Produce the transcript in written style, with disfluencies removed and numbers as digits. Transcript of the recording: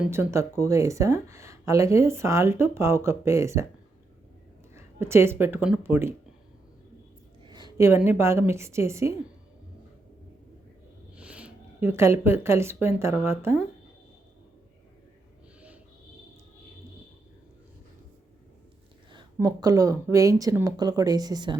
కొంచెం తక్కువగా వేసా. అలాగే సాల్ట్ పావు కప్పే వేసా. చేసి పెట్టుకున్న పొడి ఇవన్నీ బాగా మిక్స్ చేసి ఇవి కలిసిపోయిన తర్వాత ముక్కలు వేయించిన ముక్కలు కూడా వేసేసాను.